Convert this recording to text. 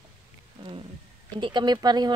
Hindi kami pareho.